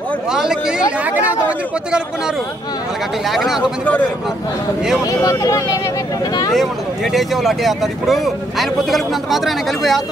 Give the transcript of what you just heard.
వాళ్ళకి లేకనే అంతమంది పొత్తు కలుపుకున్నారు. వాళ్ళకి అక్కడ లేకనే అంతమంది పొత్తు కలుపుకున్నారు. ఏముండదు, ఏటేసే వాళ్ళు అటే వేస్తారు. ఇప్పుడు ఆయన పొత్తు కలుపుకున్నంత మాత్రం ఆయన కలిపి.